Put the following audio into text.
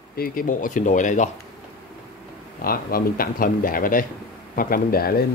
Cái bộ chuyển đổi này rồi. Đó, và mình tạm thời mình để vào đây, hoặc là mình để lên.